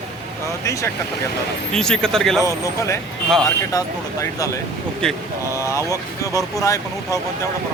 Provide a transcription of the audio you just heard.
371 घेतला. 371 गेला. हो, लोकल आहे. मार्केट आज थोडं टाईट झालंय. आवक भरपूर आहे, पण उठाव पण तेवढ्या.